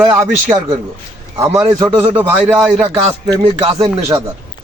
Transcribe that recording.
আবিষ্কার করব। আমার এই ছোট ছোট ভাইরা, এরা গাছ প্রেমিক, গাছের নেশাদার।